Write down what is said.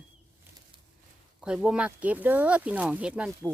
ข่อยบ่มักเก็บเด้อพี่น้องเห็ดมันปู